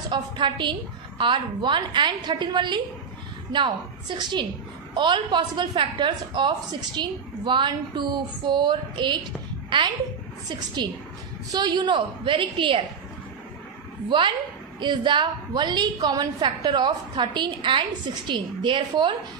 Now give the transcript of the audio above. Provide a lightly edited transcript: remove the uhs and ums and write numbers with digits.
Of 13 are 1 and 13 only. Now 16. All possible factors of 16, 1, 2, 4, 8 and 16. So you know very clear, 1 is the only common factor of 13 and 16. Therefore,